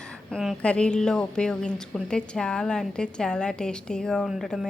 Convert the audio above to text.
కర్రీల్లో ఉపయోగించుకుంటే చాలా అంటే చాలా టేస్టీగా ఉండటమే.